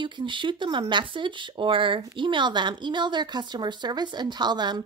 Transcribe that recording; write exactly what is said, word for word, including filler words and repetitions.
You can shoot them a message or email them, email their customer service and tell them